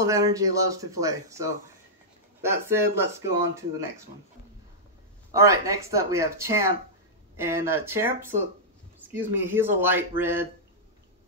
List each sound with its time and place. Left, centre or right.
0.0 s speech: centre
5.3 s speech: centre